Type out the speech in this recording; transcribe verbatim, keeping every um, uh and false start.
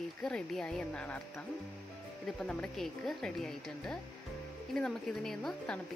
Cake റെഡിയായി എന്നാണ് അർത്ഥം. ഇതിപ്പോൾ നമ്മുടെ കേക്ക് റെഡി ആയിട്ടുണ്ട്. ഇനി നമുക്കിതിനെ ഒന്ന് തണുപ്പിക്കാം.